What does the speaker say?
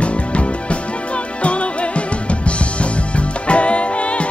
It's all gone away. Hey.